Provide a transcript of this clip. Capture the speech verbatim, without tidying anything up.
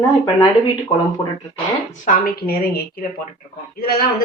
நான் இப்போ நடு வீட்டு குழம்பு போட்டுட்ருக்கேன். சாமிக்கு நேரம் இங்கே கீழே போட்டுட்ருக்கோம். இதில் தான் வந்து.